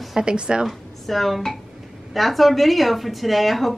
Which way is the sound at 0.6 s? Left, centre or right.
Centre.